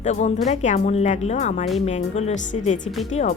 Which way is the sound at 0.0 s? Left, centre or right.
Left.